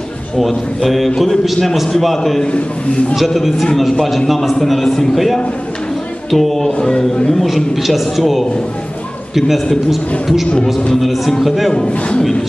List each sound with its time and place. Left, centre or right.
0.4 s a man's voice: centre
2.4 s a man's voice: left
3.2 s a man's voice: centre
6.8 s speech: left
7.4 s a man's voice: centre
9.7 s a man's voice: centre
10.5 s a man's voice: left
11.0 s a man's voice: centre